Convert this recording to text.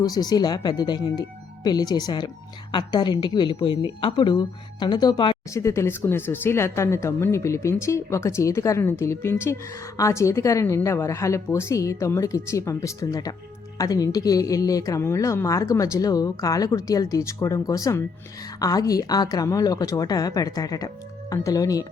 సుశీల పెద్దదయ్యింది. పెళ్లి చేశారు. అత్తారింటికి వెళ్ళిపోయింది. అప్పుడు తనతో పాటు పరిస్థితి తెలుసుకున్న సుశీల తన తమ్ముణ్ణి పిలిపించి ఒక చేతికర్రను పిలిపించి ఆ చేతికర్ర నిండా వరహాలు పోసి తమ్ముడికిచ్చి పంపిస్తుందట. అతని ఇంటికి వెళ్ళే క్రమంలో మార్గ మధ్యలో కాలకృత్యాలు తీర్చుకోవడం కోసం ఆగి ఆ క్రమంలో ఒక చోట పెడతాడట. అంతలోని.